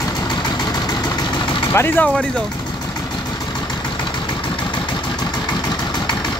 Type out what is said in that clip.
বাড়ি যাও, বাড়ি যাও।